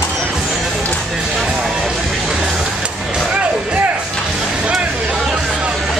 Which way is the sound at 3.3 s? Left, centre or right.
Right.